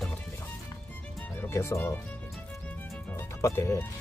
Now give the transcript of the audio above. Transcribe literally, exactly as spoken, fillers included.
됩니다. 이렇게 해서 어, 텃밭에.